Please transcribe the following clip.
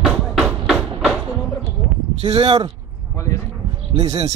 ¿Tu nombre, por favor? Sí, señor. ¿Cuál es? Licenciado.